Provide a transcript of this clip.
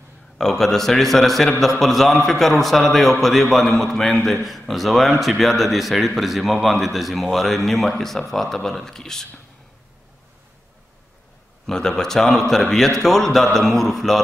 او که د سړي سره صرف د خپل ځان فکر ورسره دی او په دې باندې مطمئن دی، نو زه وایم چې بیا د دې سړي پر ذمه باندې د ذمهوارۍ نیمه حصه فاته بلل کیږي. نو د بچانو تربیت کول دا د مور و پلار.